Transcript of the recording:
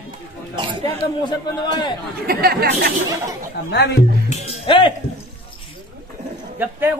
क्या तो मुंह से पिंदवाए? अब मैं भी। ए! जब ते।